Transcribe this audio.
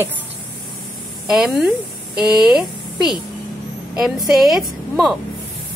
Next, M A P. M says M.